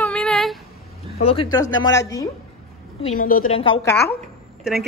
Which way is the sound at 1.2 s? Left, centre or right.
Centre.